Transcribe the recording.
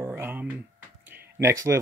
Next